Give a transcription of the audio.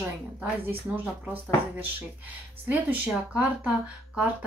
Да, здесь нужно просто завершить. Следующая карта, карта.